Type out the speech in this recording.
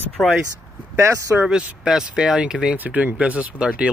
Price, best service, best value, and convenience of doing business with our dealer.